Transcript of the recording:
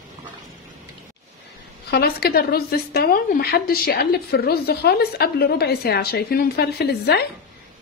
خلاص كده الرز استوى، ومحدش يقلب في الرز خالص قبل ربع ساعة. شايفينه مفلفل إزاي؟